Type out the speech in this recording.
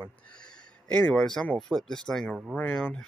Anyways, I'm going to flip this thing around.